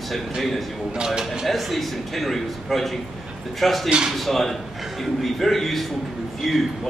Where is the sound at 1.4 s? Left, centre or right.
Centre.